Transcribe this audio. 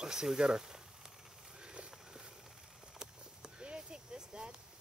Let's see, we got our. You gotta take this, Dad.